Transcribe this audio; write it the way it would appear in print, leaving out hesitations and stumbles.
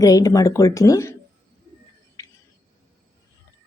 Grind ಮಾಡ್ಕೊಳ್ತೀನಿ.